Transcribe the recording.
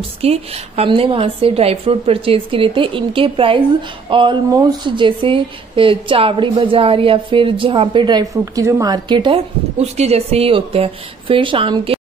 की हमने वहाँ से dry fruit purchase किए थे। इनके प्राइस ऑलमोस्ट जैसे चावड़ी बाजार या फिर जहाँ पे ड्राई फ्रूट की जो मार्केट है उसके जैसे ही होते हैं। फिर शाम के।